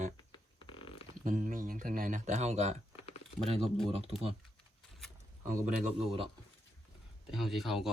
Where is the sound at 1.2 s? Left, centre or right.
Right.